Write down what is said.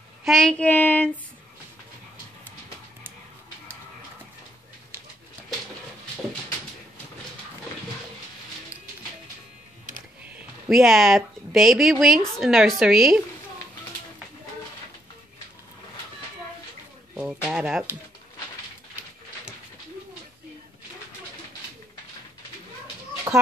Hankins. We have Baby Winx Nursery. Fold that up.